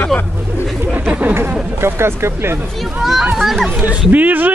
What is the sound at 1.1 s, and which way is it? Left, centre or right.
Speech, right.